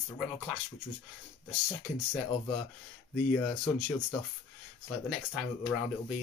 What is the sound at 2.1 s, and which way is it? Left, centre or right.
Speech, centre.